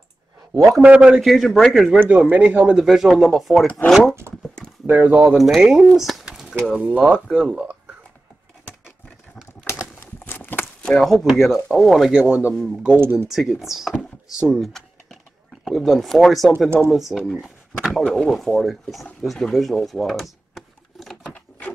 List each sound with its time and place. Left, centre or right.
0.8 s speech: centre
1.2 s speech: centre
2.0 s speech: centre
4.8 s speech: right
5.4 s speech: centre
5.9 s a sound: centre
7.0 s speech: centre
9.7 s a sound: left
10.8 s speech: centre
12.1 s speech: centre
12.9 s speech: right
13.3 s speech: centre
19.2 s a sound: centre
21.3 s sewing machine: left